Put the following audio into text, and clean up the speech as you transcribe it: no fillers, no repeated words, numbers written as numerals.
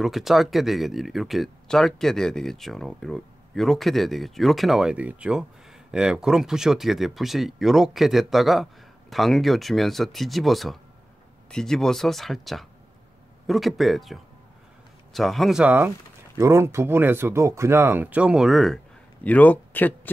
이렇게 짧게 되게, 이렇게 짧게 돼야 되겠죠. 이렇게 돼야 되겠죠. 이렇게 나와야 되겠죠. 예, 그럼 붓이 어떻게 돼요? 붓이 이렇게 됐다가 당겨주면서 뒤집어서 살짝 이렇게 빼야죠. 자, 항상 이런 부분에서도 그냥 점을 이렇게.